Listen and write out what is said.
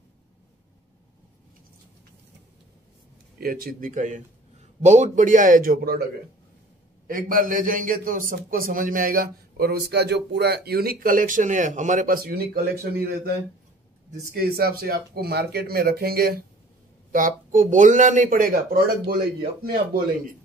ये चीज दिखाइए, बहुत बढ़िया है जो प्रोडक्ट है। एक बार ले जाएंगे तो सबको समझ में आएगा। और उसका जो पूरा यूनिक कलेक्शन है, हमारे पास यूनिक कलेक्शन ही रहता है, जिसके हिसाब से आपको मार्केट में रखेंगे तो आपको बोलना नहीं पड़ेगा, प्रोडक्ट बोलेगी, अपने आप बोलेंगी।